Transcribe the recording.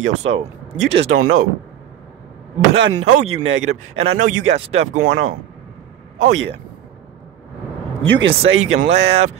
Your soul. You just don't know. But I know you negative, and I know you got stuff going on. Oh, yeah. You can say, you can laugh.